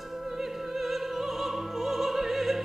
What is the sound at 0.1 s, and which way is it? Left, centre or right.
Music, centre.